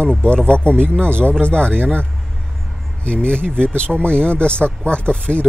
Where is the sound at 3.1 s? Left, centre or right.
Left.